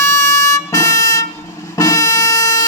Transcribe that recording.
(no speech)